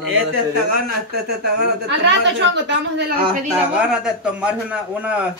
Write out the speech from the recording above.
Este está ganas de Al rato, Chongo, te vamos de la despedida. Hasta ganas de tomarse una.